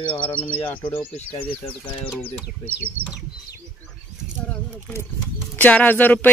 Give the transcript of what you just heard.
व्यवहारानं म्हणजे आठवड्यावर पैसे काय देतात, काय रोख देतात पैसे? 4000 रुपये.